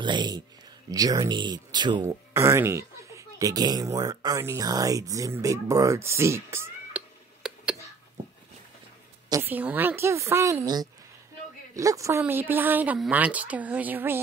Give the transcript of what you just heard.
Play Journey to Ernie, the game where Ernie hides and Big Bird seeks. If you want to find me, look for me behind a monster who's red.